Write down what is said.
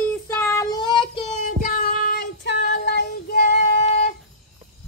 पैसा लेके जाय छलै गे।